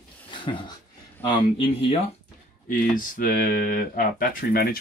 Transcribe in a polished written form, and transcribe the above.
In here is the battery management.